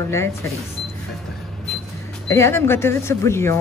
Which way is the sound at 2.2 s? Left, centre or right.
Centre.